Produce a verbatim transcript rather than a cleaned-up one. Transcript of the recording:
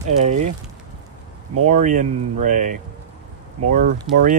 A Morion Ray. Mor Morion.